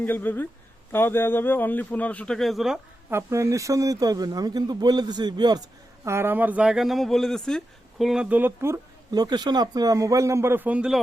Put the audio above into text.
Single baby তাও দেওয়া যাবে অনলি 1500 টাকা এজোড়া। আপনারা নিঃসন্দেহে নিতে পারবেন। আমি কিন্তু বলে দিছি ভিউয়ার্স, আর আমার জায়গার নামও বলে দিছি, খুলনা দৌলতপুর লোকেশন। আপনারা মোবাইল নাম্বারে ফোন দিলে।